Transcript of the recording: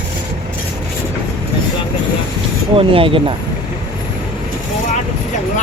โอ้ เหนื่อยกันน่ะ.